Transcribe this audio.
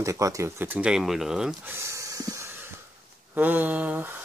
될 것 같아요. 그 등장인물은.